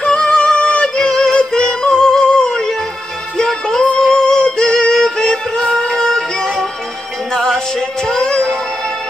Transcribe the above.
Kochanie ty moje, jagody wyprawię, nasze.